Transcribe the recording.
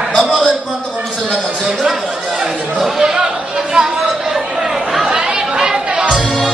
Vamos a ver cuánto conocen la canción. Dale para allá, director.